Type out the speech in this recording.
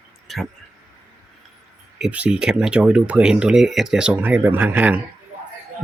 ครับ FC แคปหน้าจอไว้ดูเผื่อเห็นตัวเลข แอดจะส่งให้แบบห่างๆ